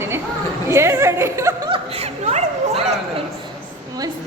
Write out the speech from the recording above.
ಹೇಳ್ಬೇಡಿ ನೋಡಿ. ಮಸ್ತ್.